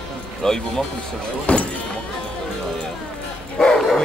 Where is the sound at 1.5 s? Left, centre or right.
Left.